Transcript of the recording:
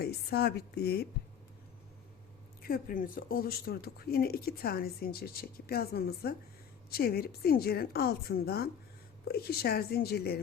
Sabitleyip köprümüzü oluşturduk. Yine iki tane zincir çekip yazmamızı çevirip zincirin altından bu ikişer zincirlerimizi.